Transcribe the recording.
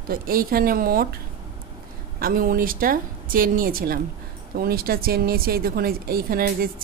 তো এইখানে মোট আমি 19টা চেন নিয়েছিলাম। তো 19টা চেন নিয়েছি। এই দেখুন এইখানে যে